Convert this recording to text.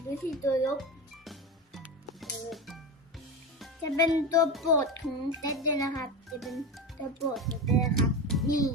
ดูที่ตัวลบ จะเป็นตัวโปรดของเต็ดเลยนะครับ จะเป็นตัวโปรดของเต็ดครับ นี่